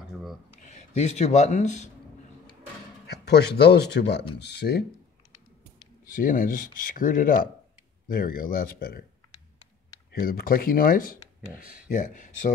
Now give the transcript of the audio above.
These two buttons push those two buttons, see? See, and I just screwed it up. There we go, that's better. Hear the clicky noise? Yes. Yeah, so.